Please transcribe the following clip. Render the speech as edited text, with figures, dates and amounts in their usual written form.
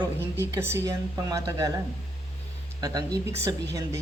Hindi kasi yan pangmatagalan. At ang ibig sabihin din